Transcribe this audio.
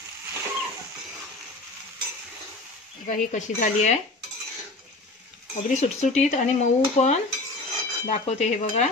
बघा ही कशी झाली आहे, अगदी सुटसुटीत आणि मऊ पण दाखवते. हे बघा.